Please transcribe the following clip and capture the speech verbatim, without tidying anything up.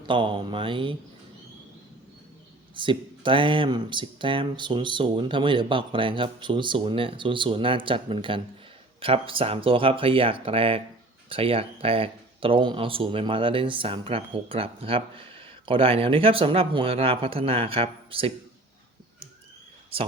ต่อไหม สิบแต้มสิบแต้มศูนย์ศูนย์ทำให้เดี๋ยวบอกแรงครับศูนย์ศูนย์เนี่ยศูนย์ศูนย์น่าจัดเหมือนกัน ครับสามตัวครับขยักแตกขยักแตกตรงเอาศูนย์ไปมาแล้วเล่นสามกลับหกกลับนะครับ ก็ได้แนวนี้ครับสำหรับหวยราวพัฒนาครับสิบ